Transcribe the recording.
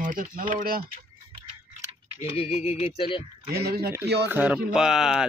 खरपाल.